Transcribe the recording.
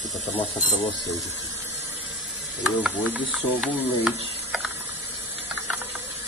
Vou estar mostrando pra vocês aqui. Eu vou e dissolvo o leite.